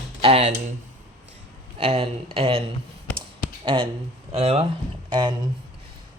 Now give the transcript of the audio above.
And อะไรวะ and.